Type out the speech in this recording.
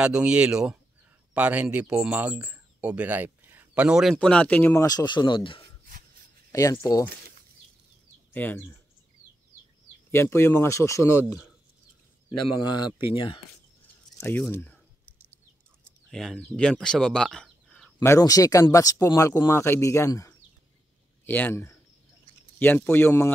Masyadong yelo para hindi po mag-overripe. Panoorin po natin yung mga susunod. Ayan po. Ayan. Yan po yung mga susunod na mga pinya. Ayun. Ayan. Diyan pa sa baba. Mayroong second batch po, mahal ko mga kaibigan. Ayan. Yan po yung mga